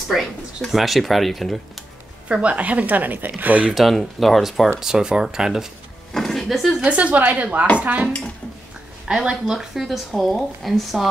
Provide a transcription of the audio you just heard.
Spring. I'm actually proud of you, Kendra. For what? I haven't done anything. Well, you've done the hardest part so far, kind of. See, this is what I did last time. I like looked through this hole and saw.